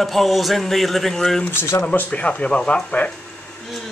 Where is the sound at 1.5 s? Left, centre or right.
Left.